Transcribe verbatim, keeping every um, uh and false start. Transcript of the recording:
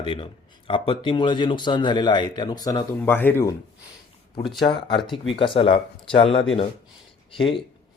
देणं. आपत्तीमुळे जे नुकसान झालेलं आहे, त्या नुकसानातून बाहेर येऊन पुढच्या आर्थिक विकासाला चालना देणं हे.